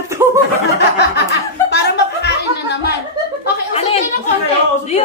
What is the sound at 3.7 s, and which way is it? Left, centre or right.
Speech, centre.